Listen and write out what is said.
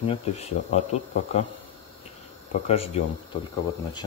И все. А тут пока ждем. Только вот начинаем.